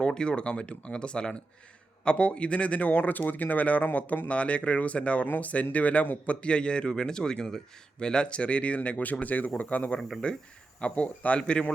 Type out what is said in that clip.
Plot ചെയ്ത് കൊടുക്കാൻ പറ്റും, അങ്ങനത്തെ സ്ഥലമാണ്. അപ്പോൾ ഇതിന്റെ ഓണർ ചോദിക്കുന്ന വില പറഞ്ഞാൽ മൊത്തം 4 ഏക്കർ 70 സെൻറ്റാണ് പറഞ്ഞു. സെൻറ്റ് വില 35,000 രൂപയാണ് ചോദിക്കുന്നത്. വില ചെറിയ രീതിയിൽ നെഗോഷ്യബിൾ ചെയ്ത് കൊടുക്കാമെന്ന് പറഞ്ഞിട്ടുണ്ട്. അപ്പോൾ താല്പര്യമുള്ള